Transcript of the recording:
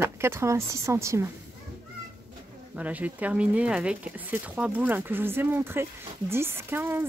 86 centimes. Voilà, je vais terminer avec ces trois boules que je vous ai montrées. 10, 15.